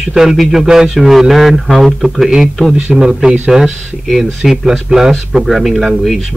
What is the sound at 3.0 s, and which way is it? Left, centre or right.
A man's voice, centre.